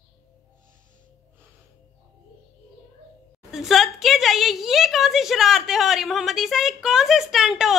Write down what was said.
सदके जाइए, ये कौन सी शरारतें हो रही मोहम्मद ईसा, ये कौन से स्टंट हो?